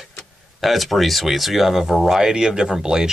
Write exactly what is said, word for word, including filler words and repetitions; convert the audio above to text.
That's pretty sweet. So you have a variety of different blade.